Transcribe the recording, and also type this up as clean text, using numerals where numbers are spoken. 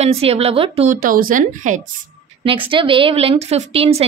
எவ்வளவு? 2000 hertz. Next, wave length 15.